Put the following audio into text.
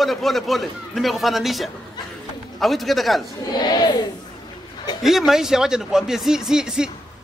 Pole pole pole, nimekufananisha. Are we together, girls? Yes. Hii maisha, wacha nikuambie, si.